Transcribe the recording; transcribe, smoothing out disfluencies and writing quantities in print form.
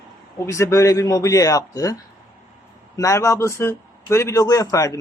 O bize böyle bir mobilya yaptı. Merve ablası böyle bir logo yapıverdi.